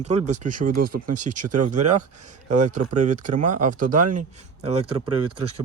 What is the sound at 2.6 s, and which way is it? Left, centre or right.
Speech, centre.